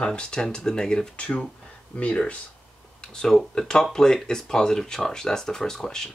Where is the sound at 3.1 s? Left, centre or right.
Centre.